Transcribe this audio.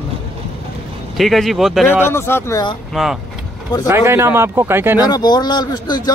ठीक है जी, बहुत धन्यवाद। दोनों साथ में। हाँ, काय काय नाम आपको? काय काय नाम? मेरा भोरलाल विष्णु।